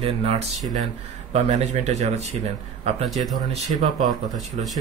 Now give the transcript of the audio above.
Nurse ছিলেন বা ম্যানেজমেন্টে যারা ছিলেন, আপনার যে ধরনের সেবা পাওয়ার কথা ছিল।